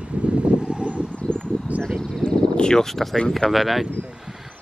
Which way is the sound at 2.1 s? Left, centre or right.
Centre.